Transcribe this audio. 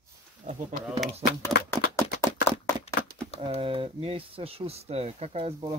A chłopaki tam są. Miejsce szóste KKS.